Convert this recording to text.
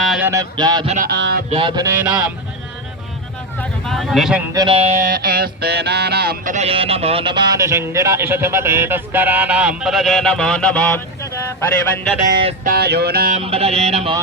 వ్యాధన ఆవ్యాధనేనాం నిషంగినే స్తేనానాం పదయే నమో నమో నిషంగిణ ఇషధిమతే తస్కరాణాం పదయే నమో నమో పరివంజతే స్తాయూనాం పదయే నమో.